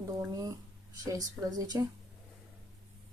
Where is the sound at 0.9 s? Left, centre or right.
Centre.